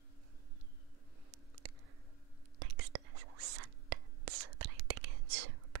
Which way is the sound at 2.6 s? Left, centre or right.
Right.